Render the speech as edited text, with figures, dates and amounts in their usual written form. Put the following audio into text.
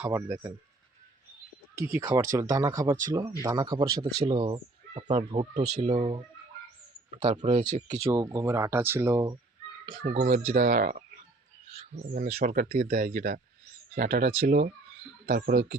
খাবার দেখেন কি কি খাবার ছিল। দানা খাবার ছিল, দানা খাবারের সাথে ছিল আপনার ভুট্টো ছিল, তারপরে হচ্ছে কিছু গমের আটা ছিল, গমের যেটা মানে সরকার থেকে দেয় যেটা, সে আটাটা ছিল। তারপরে।